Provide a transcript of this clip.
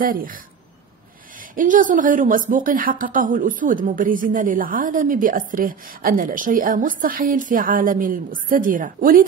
التاريخ. إنجاز غير مسبوق حققه الأسود، مبرزين للعالم بأسره أن لا شيء مستحيل في عالم المستديرة. ولد.